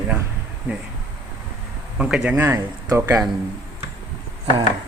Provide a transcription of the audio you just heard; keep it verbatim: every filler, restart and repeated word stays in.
นะนี่ มันก็จะง่ายต่อการ อ่า